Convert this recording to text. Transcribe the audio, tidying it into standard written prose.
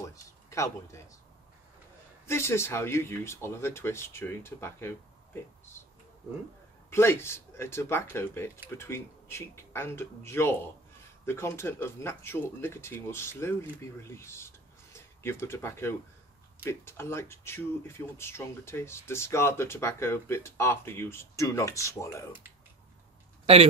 Cowboy days. This is how you use Oliver Twist chewing tobacco bits. Place a tobacco bit between cheek and jaw. The content of natural nicotine will slowly be released. Give the tobacco bit a light chew if you want stronger taste. Discard the tobacco bit after use. Do not swallow. Anywho.